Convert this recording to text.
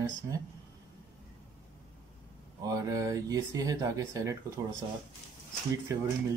इसमें, और ये इसलिए है ताकि सैलेड को थोड़ा सा स्वीट फ्लेवर भी मिल।